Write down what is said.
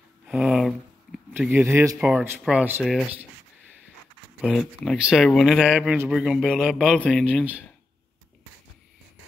to get his parts processed. But like I say, when it happens, we're going to build up both engines.